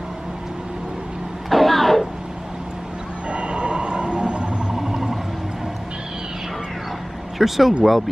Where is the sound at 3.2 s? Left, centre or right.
Right.